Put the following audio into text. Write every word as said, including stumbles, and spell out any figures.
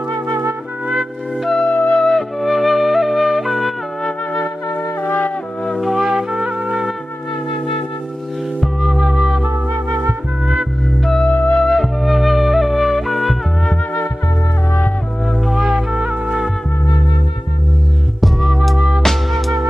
(no speech)